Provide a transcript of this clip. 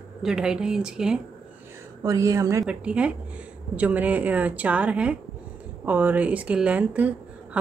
जो 2.5-2.5 इंच के हैं। और ये हमने पट्टी है जो मैंने 4 है और इसकी लेंथ।